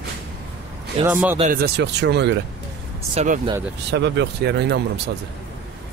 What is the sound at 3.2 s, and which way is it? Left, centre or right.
Speech, right.